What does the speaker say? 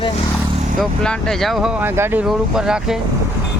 તો પ્લાન્ટે જાવ હો, આ ગાડી રોડ ઉપર રાખે.